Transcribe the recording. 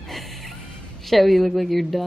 Chevy, you look like you're done.